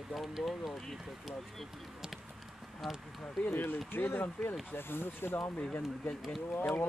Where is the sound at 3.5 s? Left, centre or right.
Left.